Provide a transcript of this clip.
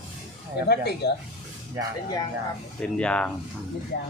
เป็นพลาสติกเหรอ ยาง เป็นยางครับ เป็นยาง เม็ดยาง